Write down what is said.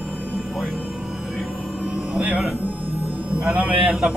Oj. Ja, det gör det. Men om vi eldar.